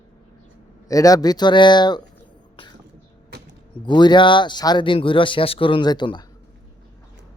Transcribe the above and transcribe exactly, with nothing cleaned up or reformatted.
এটার ভিতরে গুইরা সাড়ে দিন ঘুরা শেষ করুন যেত না।